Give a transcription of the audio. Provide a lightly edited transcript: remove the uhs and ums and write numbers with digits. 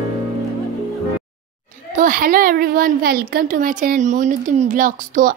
তো hello everyone, welcome to my channel Moinuddin blogs. তো